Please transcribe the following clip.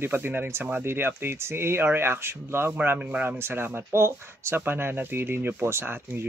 Pati na rin sa mga daily updates ni AR Reaction Vlog. Maraming maraming salamat po sa pananatili niyo po sa ating